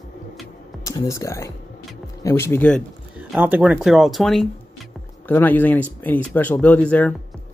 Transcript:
And this guy. And we should be good. I don't think we're going to clear all 20 because I'm not using any special abilities there.